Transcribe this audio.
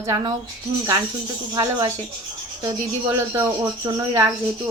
জানো গান শুনতে খুব ভালোবাসে। তো দিদি বললো তো ওর জন্যই রাখ, যেহেতু।